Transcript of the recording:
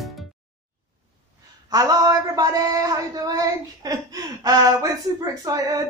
Hello everybody, how you doing? We're super excited.